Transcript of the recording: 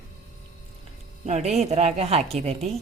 ನೋಡಿ, ಇದ್ರಾಗ ಹಾಕಿದ್ದೇನೆ.